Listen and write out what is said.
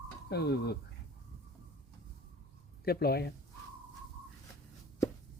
เออ เรียบร้อยครับ